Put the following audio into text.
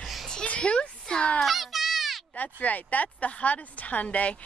Tucson. That's right, that's the hottest Hyundai.